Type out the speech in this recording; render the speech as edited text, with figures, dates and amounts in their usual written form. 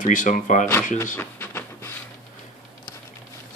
375 inches.